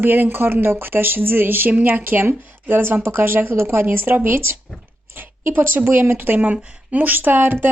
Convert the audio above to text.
Jeden corn dog też z ziemniakiem. Zaraz Wam pokażę, jak to dokładnie zrobić. I potrzebujemy, tutaj mam musztardę.